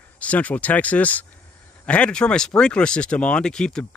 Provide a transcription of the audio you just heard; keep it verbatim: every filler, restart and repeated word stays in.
Central Texas. I had to turn my sprinkler system on to keep the